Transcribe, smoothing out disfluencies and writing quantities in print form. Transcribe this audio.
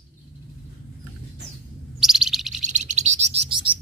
(no speech)